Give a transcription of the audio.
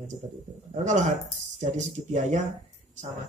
Seperti itu. Tapi kalau dari segi biaya sama.